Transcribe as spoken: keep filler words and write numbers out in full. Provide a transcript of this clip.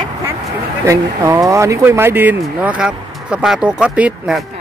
เป็นอ๋อนี่กล้วยไม้ดินนะครับสปาโตกอติสนะ